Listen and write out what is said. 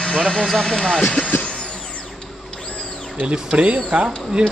Agora eu vou usar a frenagem. Ele freia o carro e